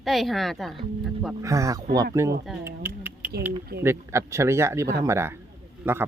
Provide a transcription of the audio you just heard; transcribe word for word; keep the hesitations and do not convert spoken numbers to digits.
ได้ห้าจ้ะห้าขวบ ห้าขวบหนึ่ง จ้ะ เก่งเก่ง เด็กอัจฉริยะนี่บ่ธรรมดาเนาะครับ